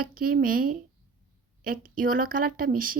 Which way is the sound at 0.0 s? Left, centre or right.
Right.